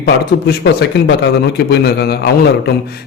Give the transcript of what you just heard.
இப்போ அடுத்து Pushpa second part அதை நோக்கி போயின்னு இருக்காங்க, அவங்களா இருக்கட்டும்.